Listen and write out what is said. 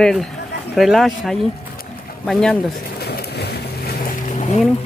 Relax allí, bañándose. Miren.